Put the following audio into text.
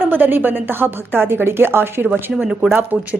ಆರಂಭದಲ್ಲಿ ಬಂದಂತಹ ಭಕ್ತಾದಿಗಳಿಗೆ ಆಶೀರ್ವಚನವನ್ನು ಕೂಡ ಪೂಜ್ಯರು.